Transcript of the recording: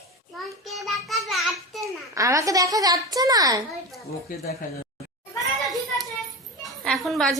আমাকে দেখা যাচ্ছে না। আমাকে দেখা যাচ্ছে না। ওকে দেখা যাচ্ছে। এখন বাজে।